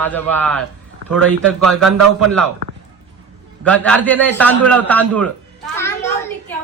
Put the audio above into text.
माझं बाळ. थोडं इथं गंधाव पण लाव. अरे ते नाही, तांदूळ लाव, तांदूळ.